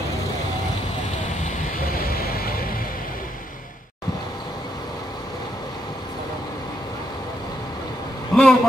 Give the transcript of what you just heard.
Hello,